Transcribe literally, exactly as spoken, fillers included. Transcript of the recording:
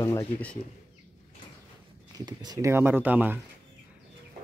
Lagi ke sini. Gitu guys. Ini kamar utama.